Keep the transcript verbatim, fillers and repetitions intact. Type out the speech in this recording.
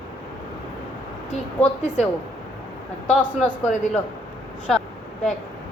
কি করতেছে ও, তছনছ করে দিল সব। দেখ।